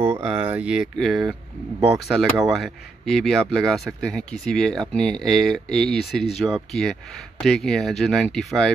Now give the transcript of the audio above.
ये बॉक्स सा लगा हुआ है, ये भी आप लगा सकते हैं किसी भी अपनी AE series जो आपकी है, ठीक है, जो 95।